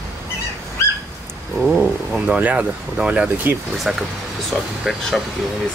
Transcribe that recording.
Oh, vamos dar uma olhada? Vou dar uma olhada aqui, conversar com o pessoal aqui do Pet Shop aqui, vamos ver.